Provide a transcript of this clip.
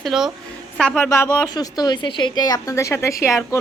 ছিল, সাফার বাবা অসুস্থ হয়েছে, সেইটাই আপনাদের সাথে শেয়ার।